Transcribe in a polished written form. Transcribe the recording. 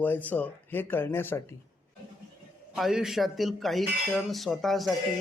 हे कळण्यासाठी. आयुष्यातील काही क्षण स्वतःसाठी.